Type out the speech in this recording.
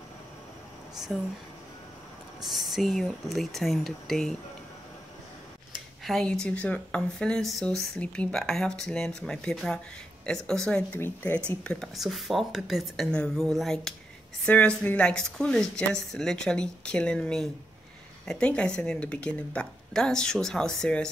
So see you later in the day. Hi YouTube, so I'm feeling so sleepy, but I have to learn for my paper. It's also a 3:30 paper, so 4 papers in a row. Like seriously, like school is just literally killing me. I think I said in the beginning, but that shows how serious.